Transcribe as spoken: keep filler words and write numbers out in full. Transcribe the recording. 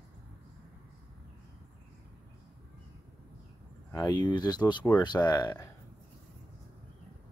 I use this little square side.